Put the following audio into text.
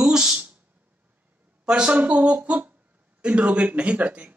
उस पर्सन को वो खुद इंटरोगेट नहीं करते।